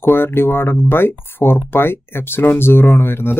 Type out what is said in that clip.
Square divided by 4 pi epsilon 0 ആണ് വരുന്നത്.